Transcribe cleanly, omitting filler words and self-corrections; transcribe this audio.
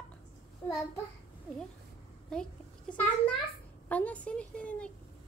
Bapak. Iya. Naik ke sini. Panas. Panas, sini, sini naik.